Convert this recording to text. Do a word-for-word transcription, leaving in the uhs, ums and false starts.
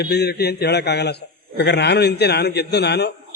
Ability ಅಂತ ಹೇಳಕ್ಕಾಗಲ್ಲ sir. ಬೇಕಾದ್ರೆ ನಾನು ನಿಂತೆ, ನಾನು ಗೆದ್ದು ನಾನು.